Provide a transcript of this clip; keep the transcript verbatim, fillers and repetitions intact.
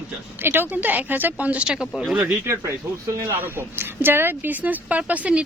এটাও কিন্তু এক হাজার পঞ্চাশ টাকা পড়বে। এগুলো retail price, wholesale নিলে আরো কম। যারা বিজনেস পারপাসে নিতে।